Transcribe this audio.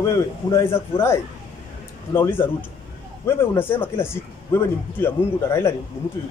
Wewe unaweza kufurahi? Tunauliza Ruto, wewe unasema kila siku wewe ni mtu ya Mungu na Raila ni mtu.